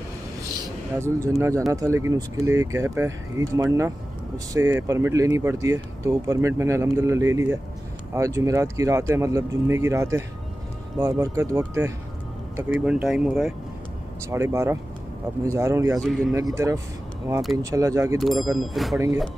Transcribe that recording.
रियाज़ुल जन्ना जाना था, लेकिन उसके लिए एक ऐप है ईद मरना, उससे परमिट लेनी पड़ती है, तो परमिट मैंने अल्हम्दुलिल्लाह ले ली है। आज जुमेरात की रात है, मतलब जुम्मे की रात है, बाबरकत वक्त है, तकरीबन टाइम हो रहा है 12:30। अब मैं जा रहा हूँ रियाज़ुल जन्ना की तरफ, वहाँ पे इंशाल्लाह जाके 2 रकात नफिल पढ़ेंगे।